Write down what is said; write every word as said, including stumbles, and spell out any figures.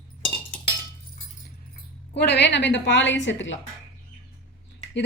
கூடவே நம்ம இந்த பாலையும் சேர்த்துக்கலாம்.